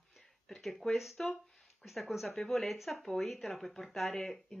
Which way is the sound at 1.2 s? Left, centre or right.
Centre.